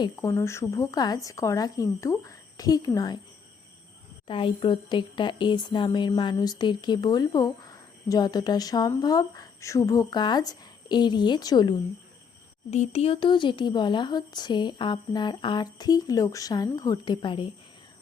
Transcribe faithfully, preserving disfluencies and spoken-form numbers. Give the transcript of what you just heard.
কোনো শুভ কাজ করা কিন্তু ঠিক নয়। তাই প্রত্যেকটা এস নামের মানুষদেরকে বলবো, যতটা সম্ভব শুভ কাজ এড়িয়ে চলুন। দ্বিতীয়ত যেটি বলা হচ্ছে, আপনার আর্থিক লোকসান ঘটতে পারে।